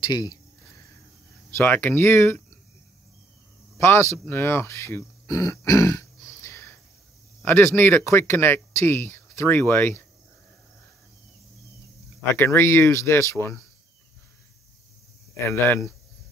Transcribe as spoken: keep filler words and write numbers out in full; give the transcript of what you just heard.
T. So I can use possibly, no, shoot. I just need a quick connect T three-way. I can reuse this one and then